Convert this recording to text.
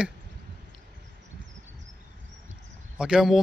I'll go and warm